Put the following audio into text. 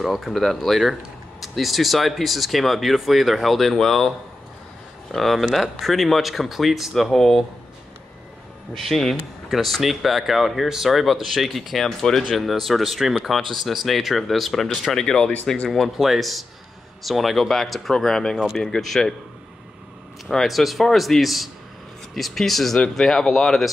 But I'll come to that later. These two side pieces came out beautifully. They're held in well. And that pretty much completes the whole machine. I'm gonna sneak back out here. Sorry about the shaky cam footage and the sort of stream of consciousness nature of this, but I'm just trying to get all these things in one place so when I go back to programming, I'll be in good shape. All right, so as far as these pieces, they have a lot of this